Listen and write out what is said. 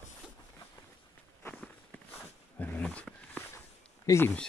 Lähme nüüd esimesse.